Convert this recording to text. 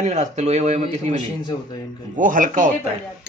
नहीं लगा सकते, लोहे वोहे में किसी में नहीं। मशीन से होता है इनका। वो हल्का होता है।